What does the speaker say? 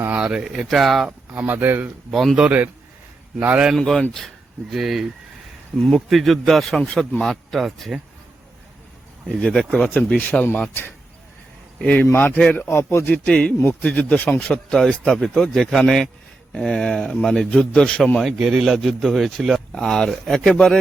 আর এটা আমাদের বন্দরের নারায়ণগঞ্জ যে মুক্তিযোদ্ধা সংসদ মাঠটা আছে, এই যে দেখতে পাচ্ছেন বিশাল মাঠ, এই মাঠের অপোজিটেই মুক্তিযুদ্ধ সংসদটা স্থাপিত, যেখানে মানে যুদ্ধের সময় গেরিলা যুদ্ধ হয়েছিল। আর একেবারে।